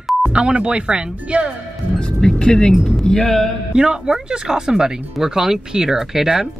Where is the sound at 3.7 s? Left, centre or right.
Right.